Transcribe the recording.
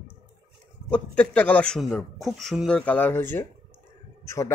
প্রত্যেকটা কালার সুন্দর, খুব সুন্দর কালার হয়েছে। ছটা।